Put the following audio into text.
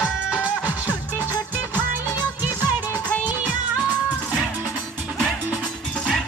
छोटे छोटे भाइयों के बड़े भैया।